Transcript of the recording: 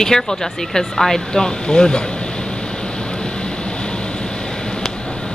Be careful, Jesse, because I don't... Don't worry about it.